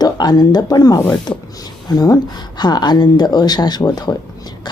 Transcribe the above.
तो आनंद पण मावळतो. म्हणून हा आनंद अशाश्वत होय.